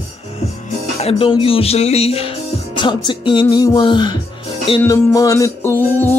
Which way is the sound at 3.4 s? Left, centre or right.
Centre.